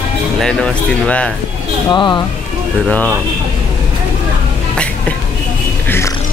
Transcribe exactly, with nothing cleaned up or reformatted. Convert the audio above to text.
Line बस्दिनु भए। अँ। र।